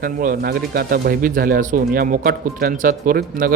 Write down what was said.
नागरिक आता भयभीत झाले असून या मोकाट कुत्र्यांचा त्वरित नगर.